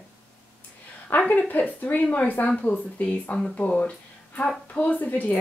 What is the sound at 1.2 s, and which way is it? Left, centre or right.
Speech, left.